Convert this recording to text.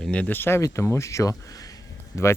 Не дешеві, тому що.